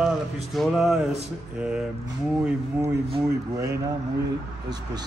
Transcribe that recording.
La pistola es muy, muy, muy buena, muy especial.